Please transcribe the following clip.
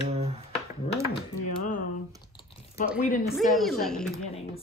Really? Yeah. But we didn't establish that in the beginning.